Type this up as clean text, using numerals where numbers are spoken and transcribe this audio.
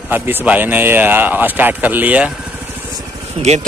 अब इस भाई ने ये स्टार्ट कर लिया। गिर।